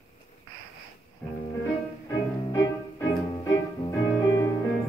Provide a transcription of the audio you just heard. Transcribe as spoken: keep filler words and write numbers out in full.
(no speech)